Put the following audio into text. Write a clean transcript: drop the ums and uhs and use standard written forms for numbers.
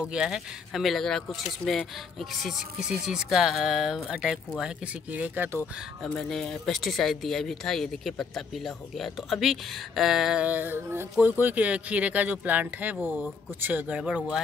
हो गया है। हमें लग रहा है कुछ इसमें किसी चीज़ का अटैक हुआ है, किसी कीड़े का, तो मैंने पेस्टिसाइड दिया भी था। ये देखिए पत्ता पीला हो गया है। तो अभी कोई कोई खीरे का जो प्लांट है वो कुछ गड़बड़ हुआ है।